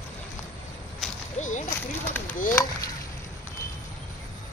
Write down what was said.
ఏంటో తిరిగిపోతుంది.